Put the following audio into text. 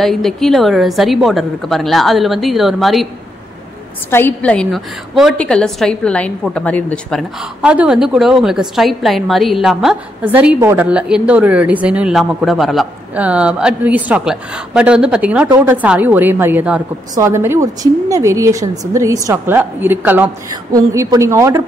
இந்த கீழே ஒரு சரி பார்டர் இருக்கு பாருங்களேன், அதில் வந்து இதில் ஒரு மாதிரி ஸ்ட்ரைப் லைன், வேர்ட்டிக்கல்ல ஸ்ட்ரைப்ல லைன் போட்ட மாதிரி இருந்துச்சு பாருங்க. அது வந்து கூட உங்களுக்கு ஸ்ட்ரைப் லைன் மாதிரி இல்லாமல் ஜரி பார்டர்ல எந்த ஒரு டிசைனும் இல்லாமல் கூட வரலாம் ரீஸ்டாக்ல. பட் வந்து பார்த்தீங்கன்னா டோட்டல் சாரி ஒரே மாதிரியே தான் இருக்கும். ஸோ அந்த மாதிரி ஒரு சின்ன வேரியேஷன்ஸ் வந்து ரீஸ்டாக்ல இருக்கலாம். இப்போ நீங்கள் ஆர்டர்